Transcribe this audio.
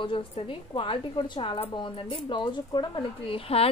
వస్తుంది. క్వాలిటీ కూడా చాలా బాగుందండి. బ్లౌజ్ కూడా మనకి హ్యాండ్.